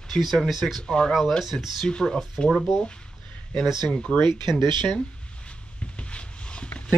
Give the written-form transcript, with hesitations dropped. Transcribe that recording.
276 RLS. It's super affordable and it's in great condition.